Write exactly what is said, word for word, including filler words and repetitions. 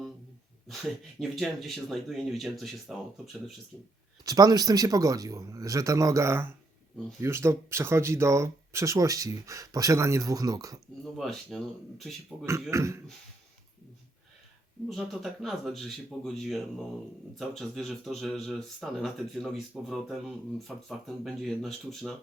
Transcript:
Nie wiedziałem, gdzie się znajduję, nie wiedziałem, co się stało. To przede wszystkim. Czy pan już z tym się pogodził, że ta noga już do, przechodzi do przeszłości, posiadanie dwóch nóg? No właśnie, no, czy się pogodziłem? Można to tak nazwać, że się pogodziłem. No, cały czas wierzę w to, że, że wstanę na te dwie nogi z powrotem. Fakt faktem, będzie jedna sztuczna.